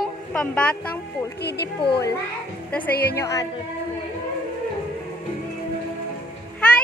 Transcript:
Pambatang pool, kiddie pool. Tapos ayun yung adult pool. Hi!